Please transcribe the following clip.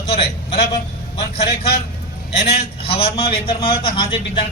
જતો રહે, બરાબર. પણ ખરેખર એને હવારમાં વેતરમાં આવે તો સાંજે બિદાન.